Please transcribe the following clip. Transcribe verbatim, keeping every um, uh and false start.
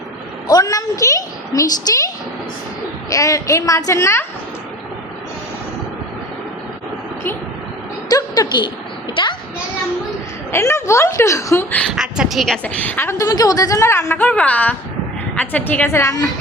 ওর নাম কি? মিষ্টি। এ- এই মাছের নাম কি? টুকটুকি। এটা এর নাম বল্টু। আচ্ছা ঠিক আছে, এখন তুমি কি ওদের জন্য রান্না করবা? আচ্ছা ঠিক আছে, রান্না।